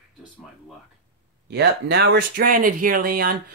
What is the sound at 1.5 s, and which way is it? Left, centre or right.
Speech, right.